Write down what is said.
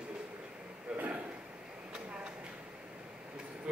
Those first.